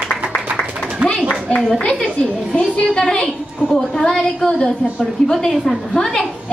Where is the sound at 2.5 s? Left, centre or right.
Left.